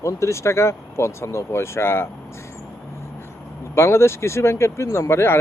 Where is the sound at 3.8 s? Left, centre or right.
Left.